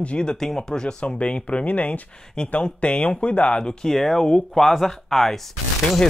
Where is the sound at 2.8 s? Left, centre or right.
Left.